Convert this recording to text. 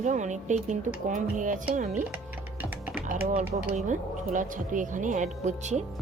অনেকটাই কিন্তু কম হয়ে গেছে, আমি আরও অল্প পরিমাণ ছোলার ছাতু এখানে অ্যাড করছি।